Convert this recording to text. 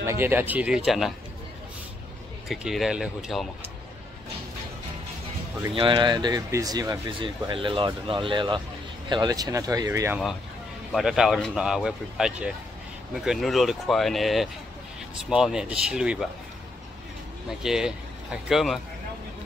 နာ်က့ဒီးအထံဒုးကနၤ ကက့ၤဒၣ်လၢ hotel မး. ပှၤကညီဒီး busy မး busy ပှၤလဲၤလီၤတနီၤလဲၤလီၤ ဟဲလီၤလၢ Chinatown area မး ဘၣ်ဒီးတၢ်အီၣ်တနီၤအဝဲပှ့ၤဘၣ်ကဲ မ့ၢ်က noodle တခွးန့ၣ် small န့ၣ် 14 ဘး နာ်က့ ဟဲကၢမး.